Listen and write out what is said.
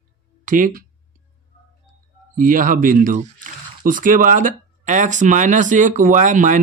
ठीक, यह बिंदु। उसके बाद x -1 y।